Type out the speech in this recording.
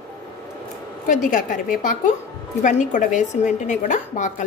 కొద్దిగా కరివేపాకు, ఇవన్నీ కూడా వేసిన వెంటనే కూడా బాగా.